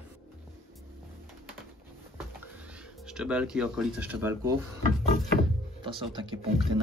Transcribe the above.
Szczebelki, okolice szczebelków. To są takie punkty.